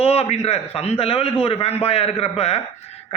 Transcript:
அப்படின்றார். ஸோ அந்த லெவலுக்கு ஒரு ஃபேன் பாயாக இருக்கிறப்ப.